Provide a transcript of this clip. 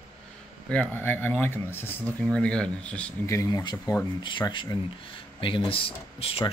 But yeah, I'm liking this. This is looking really good. It's just getting more support and structure and making this structure.